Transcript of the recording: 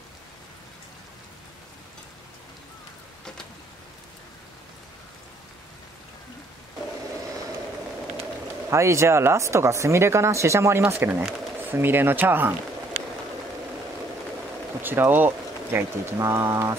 はい、じゃあラストがすみれかな。ししゃもありますけどね。すみれのチャーハン、こちらを焼いていきま